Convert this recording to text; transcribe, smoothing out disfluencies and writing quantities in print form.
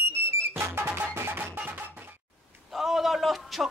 Todos los